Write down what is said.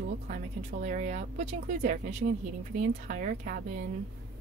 Dual climate control area, which includes air conditioning and heating for the entire cabin.